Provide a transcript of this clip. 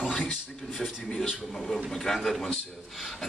I like sleeping 50 metres where my granddad once served. And